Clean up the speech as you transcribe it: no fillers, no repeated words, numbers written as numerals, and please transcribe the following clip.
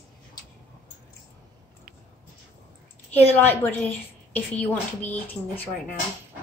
Hit the like button if you want to be eating this right now.